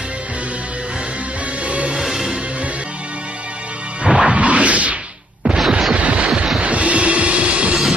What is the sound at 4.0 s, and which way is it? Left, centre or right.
Music, right.